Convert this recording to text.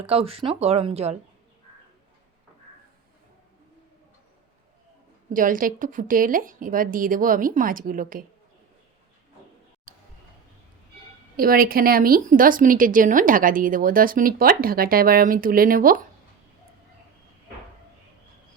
হালকা উষ্ণ গরম জল। জলটা একটু ফুটে এলে এবার দিয়ে দেবো আমি মাছগুলোকে। এবার এখানে আমি 10 মিনিটের জন্য ঢাকা দিয়ে দেবো। 10 মিনিট পর ঢাকাটা এবার আমি তুলে নেব।